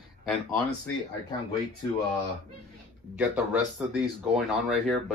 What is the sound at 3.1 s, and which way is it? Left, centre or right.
Speech, centre.